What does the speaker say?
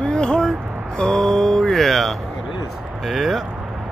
Heart. Oh yeah. It is. Yeah.